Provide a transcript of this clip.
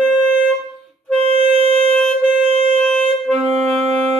(no speech)